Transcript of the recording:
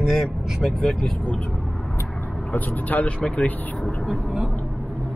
Nee, schmeckt wirklich gut. Also die Teile schmecken richtig gut. Mhm.